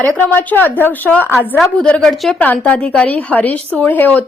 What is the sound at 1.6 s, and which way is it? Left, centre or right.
Speech, centre.